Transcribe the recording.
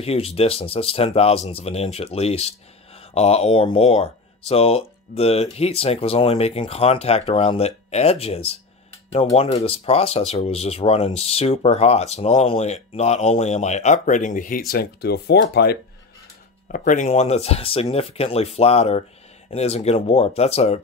Huge distance. That's 10 thousandths of an inch at least, or more. So the heatsink was only making contact around the edges. No wonder this processor was just running super hot. So not only am I upgrading the heatsink to a 4-pipe, upgrading one that's significantly flatter and isn't going to warp. That's a